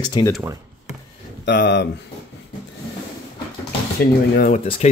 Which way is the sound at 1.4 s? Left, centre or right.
Left.